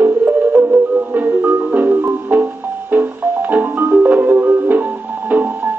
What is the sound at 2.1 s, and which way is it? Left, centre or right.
Music, right.